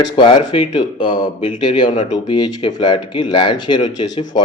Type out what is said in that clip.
Square feet built area ఉన్న 2 BHK ఫ్లాట్కి land share వచ్చేసి.